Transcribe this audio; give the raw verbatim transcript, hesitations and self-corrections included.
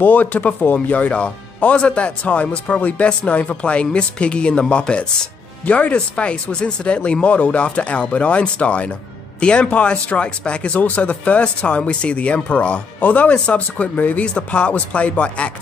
Board to perform Yoda. Oz at that time was probably best known for playing Miss Piggy in The Muppets. Yoda's face was incidentally modelled after Albert Einstein. The Empire Strikes Back is also the first time we see the Emperor, although in subsequent movies the part was played by actor